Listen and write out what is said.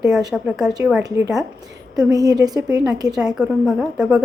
अशा प्रकारची वाटली डाळ. तुम्ही ही रेसिपी नक्की ट्राय करून बघा. तर बघा.